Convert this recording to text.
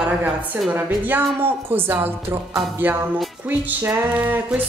Ragazzi, allora vediamo cos'altro abbiamo. Qui c'è questo.